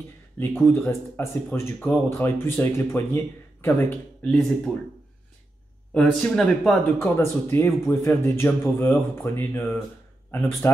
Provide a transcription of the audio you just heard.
Les coudes restent assez proches du corps. On travaille plus avec les poignets qu'avec les épaules. Si vous n'avez pas de corde à sauter, vous pouvez faire des jump over. Vous prenez un obstacle.